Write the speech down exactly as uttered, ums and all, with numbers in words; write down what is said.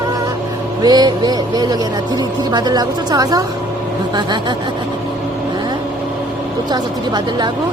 왜, 왜, 왜 저기 나 들이, 들이받으려고 쫓아와서? 어? 쫓아와서 들이받으려고?